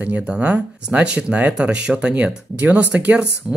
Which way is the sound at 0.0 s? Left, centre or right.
Centre.